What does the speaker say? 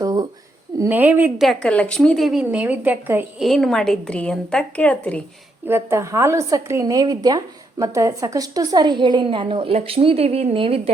ನೈವೇದ್ಯಕ್ಕೆ, ಲಕ್ಷ್ಮೀದೇವಿ ನೈವೇದ್ಯಕ್ಕೆ ಏನು ಮಾಡಿದ್ರಿ ಅಂತ ಕೇಳ್ತೀರಿ. ಇವತ್ತು ಹಾಲು ಸಕ್ಕರೆ ನೈವೇದ್ಯ. ಮತ್ತು ಸಾಕಷ್ಟು ಸಾರಿ ಹೇಳೀನಿ ನಾನು ಲಕ್ಷ್ಮೀದೇವಿ ನೈವೇದ್ಯ.